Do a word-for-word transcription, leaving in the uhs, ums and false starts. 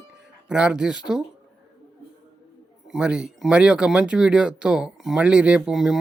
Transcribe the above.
ప్రార్థిస్తూ, మరి మరి ఒక మంచి వీడియోతో మళ్ళీ రేపు.